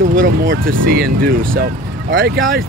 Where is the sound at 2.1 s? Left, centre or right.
Right.